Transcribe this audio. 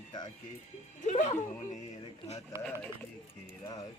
তাকে মনের খাতায় লিখে রাখ।